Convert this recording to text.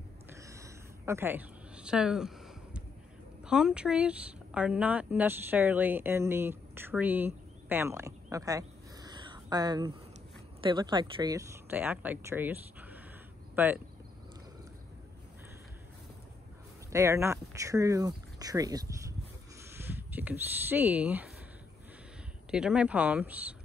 Okay, so palm trees are not necessarily in the tree family, okay? They look like trees, they act like trees, but they are not true trees. As you can see, these are my palms.